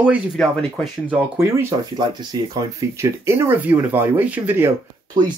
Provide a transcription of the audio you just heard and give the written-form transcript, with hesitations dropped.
Always, if you have any questions or queries, or if you'd like to see a coin featured in a review and evaluation video, please